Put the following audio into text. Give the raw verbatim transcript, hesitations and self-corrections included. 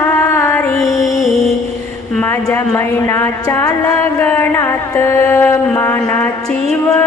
भारी. माझ्या मैनाच्या लग्नात मानाची.